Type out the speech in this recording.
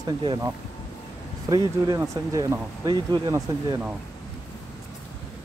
Assange now. Free Julian Assange now. Free Julian Assange now.